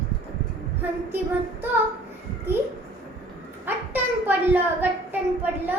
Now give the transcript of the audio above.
हत्ती म्हणतो की अट्टन पडलं, गट्टन पडलं.